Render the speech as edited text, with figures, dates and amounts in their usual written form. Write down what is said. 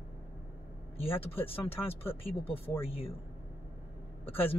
You have to sometimes put people before you. Because